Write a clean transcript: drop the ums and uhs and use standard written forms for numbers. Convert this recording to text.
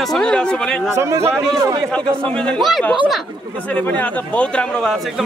सम्झिरहेको छु भने उहाँले सबै खालको संयोजन गर्नुभएको छ। त्यसैले पनि आज बहुत राम्रो भएको छ, एकदम।